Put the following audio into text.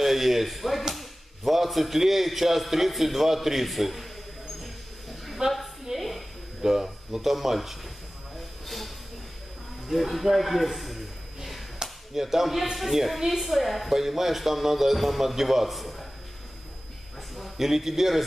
Есть. 20 лей, час 30, 2:30. 20 лей? Да, но там мальчики. Для тебя детство. Нет, там, Нет, спасибо, у нет. меня есть своя. Понимаешь, там надо нам одеваться. Или тебе.